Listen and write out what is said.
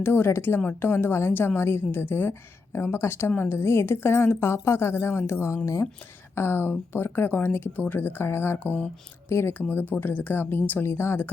ஒரு இடத்துல மட்டும் வந்து வளைஞ்ச மாதிரி இருந்தது. ரொம்ப கஷ்டமாக இருந்தது. எதுக்குன்னா வந்து பாப்பாக்காக தான் வந்து வாங்கினேன். பிறக்கிற குழந்தைக்கு போடுறதுக்கு அழகாக இருக்கும், பேர் வைக்கும் போது போடுறதுக்கு அப்படின்னு சொல்லி தான். அதுக்காக.